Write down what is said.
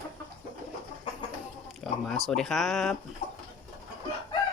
ก็มาสวัสดีครับ